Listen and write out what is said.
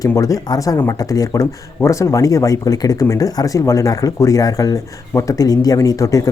பொழுது அரசாங்க மட்டத்தில் ஏற்படும் உரசல் வணிக வாய்ப்புகளை கெடுக்கும் என்று அரசியல் வல்லுநர்கள் கூறுகிறார்கள். மொத்தத்தில் இந்தியாவினை தொட்டிருக்க.